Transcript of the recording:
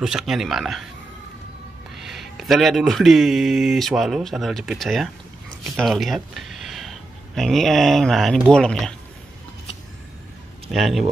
Rusaknya di mana? Kita lihat dulu di Swallow sandal jepit saya. Kita lihat. Nah, ini bolong ya. Ya, ini.